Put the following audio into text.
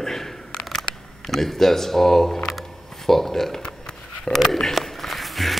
And if that's all, fuck that. All right.